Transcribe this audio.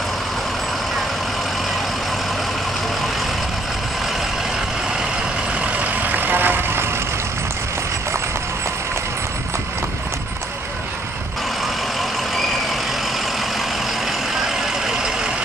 (no speech)